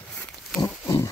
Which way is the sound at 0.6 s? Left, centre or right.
Left.